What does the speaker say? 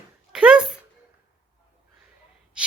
Kız.